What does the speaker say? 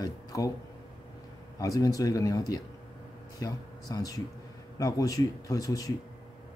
钩。好，这边做一个扭点，挑上去，绕过去，推出去。